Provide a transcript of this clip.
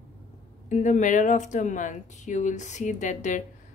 In the middle of the month, you will see that the